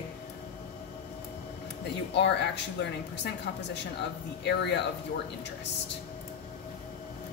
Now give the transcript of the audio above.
That you are actually learning percent composition of the area of your interest.